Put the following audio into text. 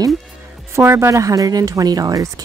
For about $120.